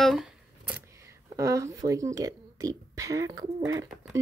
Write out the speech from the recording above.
Hopefully you can get the pack wrap.